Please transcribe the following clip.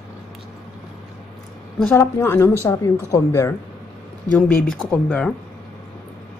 Masarap yung ano, masarap yung cucumber. Yung baby cucumber.